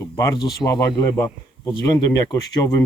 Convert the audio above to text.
Bardzo słaba gleba pod względem jakościowym.